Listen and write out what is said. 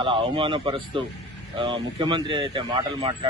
అవమానపరుస్తూ ముఖ్యమంత్రి ఏదైతే మాటలు మాట్లాడుతూ.